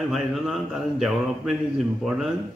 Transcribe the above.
फायदो ना, कारण development is important.